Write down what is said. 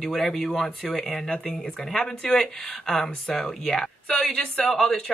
Do whatever you want to it and nothing is going to happen to it. So yeah. So you just sew all this